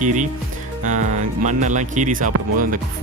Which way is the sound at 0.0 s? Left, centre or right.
Centre.